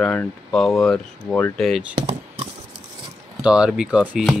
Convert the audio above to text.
Current, power, voltage, तार भी काफ़ी।